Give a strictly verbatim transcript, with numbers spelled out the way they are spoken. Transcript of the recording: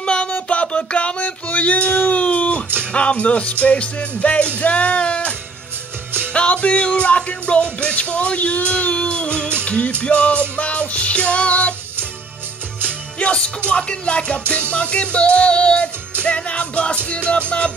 Mama, Papa coming for you. I'm the space invader. I'll be a rock and roll bitch for you. Keep your mouth shut. You're squawking like a pink monkey bird, and I'm busting up my